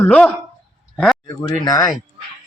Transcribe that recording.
লো। হ্যাঁ, গুড়ি নাই।